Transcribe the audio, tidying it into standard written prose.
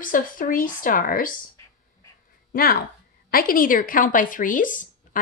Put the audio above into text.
Of 3 stars. Now, I can either count by threes.